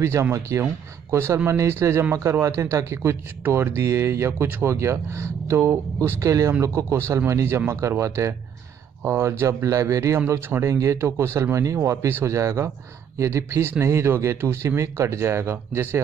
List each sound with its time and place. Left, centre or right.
0.0 s speech: right
4.3 s speech: right
4.6 s speech: right
9.9 s speech: right
12.1 s speech: right
12.4 s speech: right